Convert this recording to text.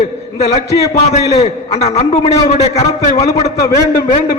இந்த லட்சிய பாதையிலே அண்ணா அன்புமணி அவருடைய கரத்தை வலுப்படுத்த வேண்டும் வேண்டும்.